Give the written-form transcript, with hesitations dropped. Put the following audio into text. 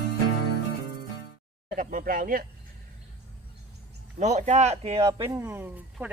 กับมะพร้าวเนี่ย เนาะจ้าที่ว่าเป็น